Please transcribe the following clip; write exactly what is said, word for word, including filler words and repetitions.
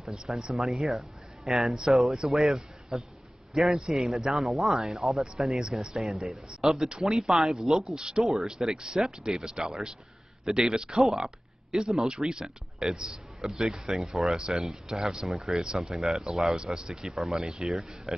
And spend some money here. And so it's a way of, of guaranteeing that down the line, all that spending is gonna stay in Davis. Of the twenty-five local stores that accept Davis dollars, the Davis Co-op is the most recent. It's a big thing for us, and to have someone create something that allows us to keep our money here and